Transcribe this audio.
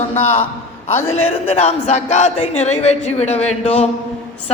சொன்னால் அதிலிருந்து நாம் ஜக்காத்தை நிறைவேற்றி விட வேண்டும்.